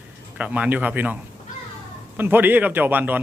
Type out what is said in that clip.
กับมันอยู่ครับพี่น้อง มันพอดีกับเจ้าบ้านดอน